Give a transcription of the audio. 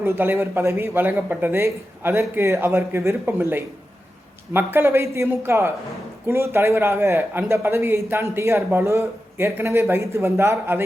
தலைவர் பதவி வழங்கப்பட்டது. அதற்கு அவருக்கு விருப்பமில்லை. மக்களவை திமுக குழு தலைவராக அந்த பதவியைத்தான் TR Balu ஏற்கனவே வகித்து வந்தார். அதை